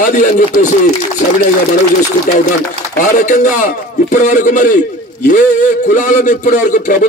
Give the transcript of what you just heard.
అని చెప్పేసి సవినయంగా మనవి చేసుకుంటా ఉన్నాం. ఆ రకంగా ఇప్పటి వరకు మరి ఏ ఏ కులాలను ఇప్పటి వరకు ప్రభుత్వం